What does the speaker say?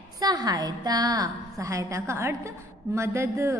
सहायता। सहायता का अर्थ मदद।